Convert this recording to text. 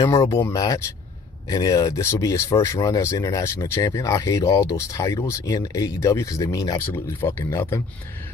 Memorable match. And this will be his first run as international champion. I hate all those titles in AEW because they mean absolutely fucking nothing.